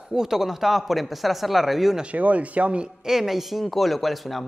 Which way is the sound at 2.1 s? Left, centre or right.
Right.